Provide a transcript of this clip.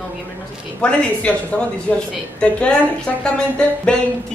Noviembre, no sé qué. Pone 18, estamos 18. Sí. Te quedan exactamente 20.